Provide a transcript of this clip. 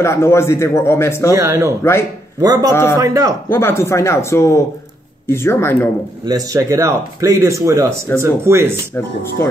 That know us, they think we're all messed up. Yeah, I know. Right? We're about to find out. We're about to find out. So, is your mind normal? Let's check it out. Play this with us. It's a quiz. Let's go. Start.